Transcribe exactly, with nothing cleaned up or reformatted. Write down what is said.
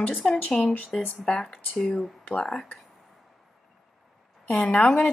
I'm just gonna change this back to black. And now I'm gonna